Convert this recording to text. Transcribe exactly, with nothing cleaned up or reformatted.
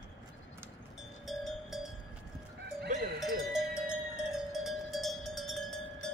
بره بره.